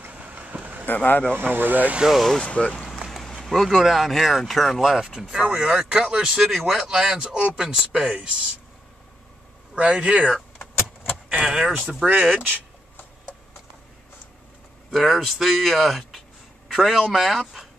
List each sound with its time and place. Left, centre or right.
0.1 s vehicle: right
0.5 s vehicle: right
0.8 s speech: left
1.3 s speech: right
2.4 s speech: left
3.4 s speech: centre
5.4 s speech: right
5.7 s speech: centre
9.8 s speech: right
12.1 s speech: centre
14.9 s a man's voice: centre